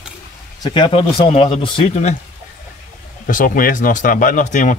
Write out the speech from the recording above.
Isso aqui é a produção nossa do sítio, né? O pessoal conhece nosso trabalho. Nós temos